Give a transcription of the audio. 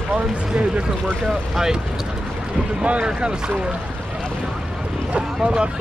Arms get a different workout. Because mine are kind of sore. My left